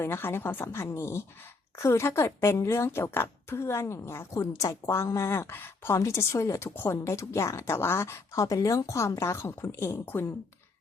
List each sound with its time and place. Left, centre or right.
0.0 s a woman's voice: left
8.4 s a woman's voice: left